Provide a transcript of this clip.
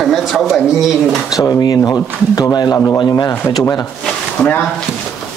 Mét 6-70 nghìn. 6-70 nghìn. Hôm nay làm được bao nhiêu mét rồi? Mấy chục mét rồi? Hôm nay á?